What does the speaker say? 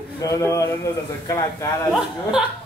No, no, ahora nos acerca la cara. ¿No?